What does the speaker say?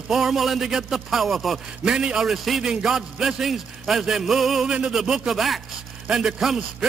Formal and to get the powerful. Many are receiving God's blessings as they move into the book of Acts and become spiritual.